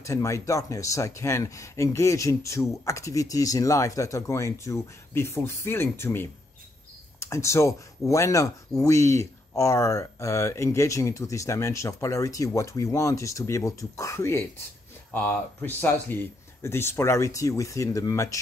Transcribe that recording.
And my darkness. I can engage into activities in life that are going to be fulfilling to me. And so when we are engaging into this dimension of polarity, what we want is to be able to create precisely this polarity within the